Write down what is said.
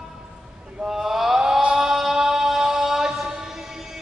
東。